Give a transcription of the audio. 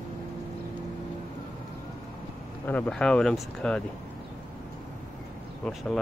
أنا بحاول أمسك هذه، ما شاء الله.